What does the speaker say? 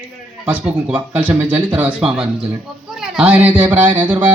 పసుపు కుంకుమ కలశం మీద జల్లి తర్వాత స్వామివారి మీద జల్లండి. ఆయనైతే పరాయణ దుర్వా.